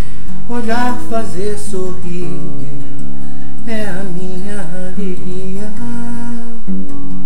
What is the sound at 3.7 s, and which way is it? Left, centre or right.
Music, centre.